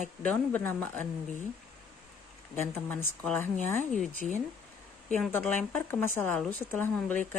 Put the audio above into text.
Naik daun bernama Eunbi dan teman sekolahnya Eugene yang terlempar ke masa lalu setelah membeli.